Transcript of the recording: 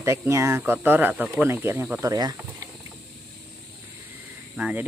Tagnya kotor ataupun EGR-nya kotor ya. Nah, jadi